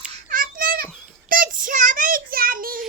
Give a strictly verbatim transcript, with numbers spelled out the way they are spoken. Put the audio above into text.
আপনারা তো সবাই জানেন।